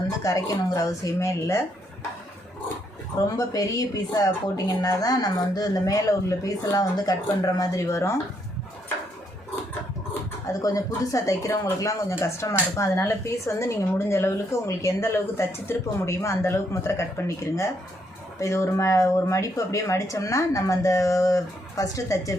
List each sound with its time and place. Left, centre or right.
0.2 s speech: left
3.2 s speech: left
7.9 s speech: left
10.4 s speech: left